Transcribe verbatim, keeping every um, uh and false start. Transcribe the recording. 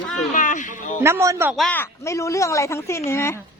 น้ำมนต์บอกว่าไม่รู้เรื่องอะไรทั้งสิ้นใช่ไหม